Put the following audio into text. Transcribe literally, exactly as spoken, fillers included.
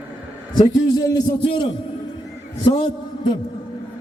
sekiz yüz elli satıyorum. Sattım.